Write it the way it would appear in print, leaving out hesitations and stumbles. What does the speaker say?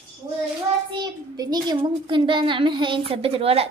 ودلوقتي بنيجي ممكن بقى نعملها إيه، نثبت الورق.